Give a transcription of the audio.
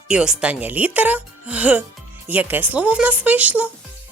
І остання літера Г. Яке слово в нас вийшло?